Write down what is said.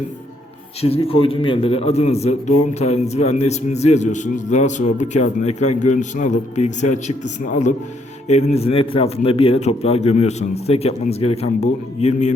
Çizgi koyduğum yerlere adınızı, doğum tarihinizi ve anne isminizi yazıyorsunuz. Daha sonra bu kağıdın ekran görüntüsünü alıp bilgisayar çıktısını alıp evinizin etrafında bir yere toprağa gömüyorsunuz. Tek yapmanız gereken bu. 20.